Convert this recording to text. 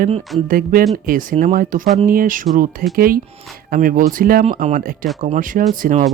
দেখবেন এই সিনেমায় তুফান নিয়ে শুরু থেকেই আমি বলছিলাম আমার একটা কমার্শিয়াল সিনেমা।